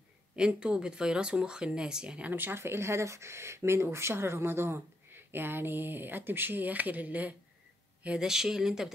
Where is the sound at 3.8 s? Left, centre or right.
Right.